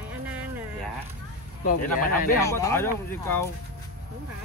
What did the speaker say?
Dạ. Vậy là mình không biết không có tội đúng không sư cô? Không phải.